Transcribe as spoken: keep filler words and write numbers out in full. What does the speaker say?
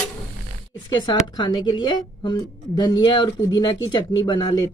इसके साथ खाने के लिए हम धनिया और पुदीना की चटनी बना लेते।